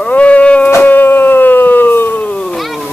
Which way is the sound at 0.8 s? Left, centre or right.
Left.